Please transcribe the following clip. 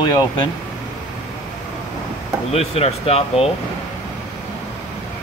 Open. We'll loosen our stop bolt.